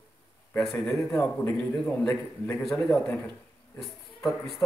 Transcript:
पैसे दे देते हैं आपको, डिग्री दे दो, हम लेके चले जाते हैं। फिर इस तरह।